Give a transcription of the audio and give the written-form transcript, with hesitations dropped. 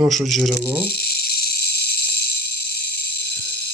Наношу джерело.